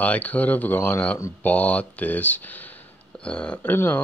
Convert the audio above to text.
I could have gone out and bought this,